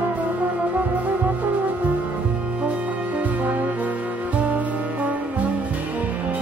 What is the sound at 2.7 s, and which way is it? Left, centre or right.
Music, right.